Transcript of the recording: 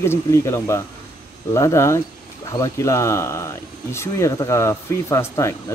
Ka jingkylli ka long ba lada haba ki la issue ïa kata ka free FASTag.